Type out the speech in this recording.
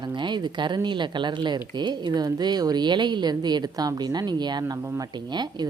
இது கருநீல கலரில் இருக்குது. இது வந்து ஒரு இலையிலேருந்து எடுத்தோம் அப்படின்னா நீங்கள் யாரும் நம்ப மாட்டீங்க. இது.